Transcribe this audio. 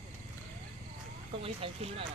กล้องอันนี้ถ่ายขึ้นไม่ได้